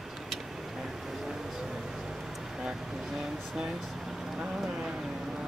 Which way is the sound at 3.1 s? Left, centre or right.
Centre.